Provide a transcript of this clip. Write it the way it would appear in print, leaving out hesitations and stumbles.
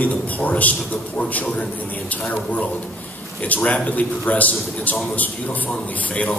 The poorest of the poor children in the entire world. It's rapidly progressive. It's almost uniformly fatal.